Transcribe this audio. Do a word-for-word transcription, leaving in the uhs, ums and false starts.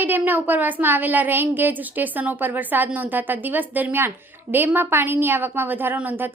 ડેમના ઉપરવાસમાં આવેલા રેઇન ગેજ સ્ટેશનો પર વરસાદ નોંધાતા દિવસ દરમિયાન ડેમમાં પાણીની આવકમાં વધારો નોંધાતા.